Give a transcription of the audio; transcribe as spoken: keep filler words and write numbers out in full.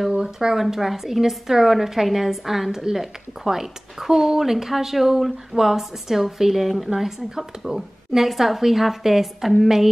Throw on dress. You can just throw on with trainers and look quite cool and casual whilst still feeling nice and comfortable. Next up, we have this amazing